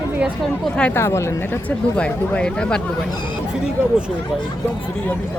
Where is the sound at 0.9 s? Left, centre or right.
Left.